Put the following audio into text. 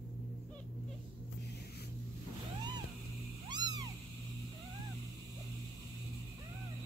(no speech)